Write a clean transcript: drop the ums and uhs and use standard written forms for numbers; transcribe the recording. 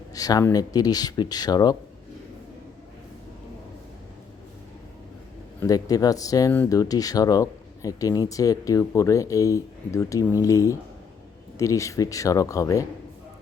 সামনে 30 ফিট সড়ক দেখতে পাচ্ছেন, দুটি সড়ক, একটি নিচে একটি উপরে, এই দুটি মিলিয়ে 30 ফিট সড়ক হবে।